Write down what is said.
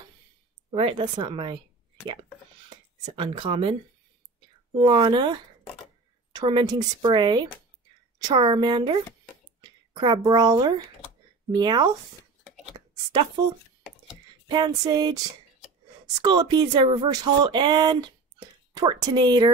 Right, that's not my, yeah. It's uncommon. Lana, Tormenting Spray, Charmander, Crabrawler, Meowth, Stufful, Pansage, Scolipede Reverse Holo, and Turtonator.